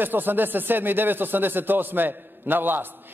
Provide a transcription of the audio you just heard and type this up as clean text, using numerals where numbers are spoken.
1987. i 1988. na vlast.